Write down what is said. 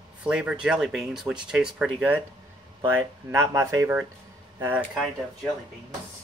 Flavored jelly beans, which taste pretty good, but not my favorite kind of jelly beans.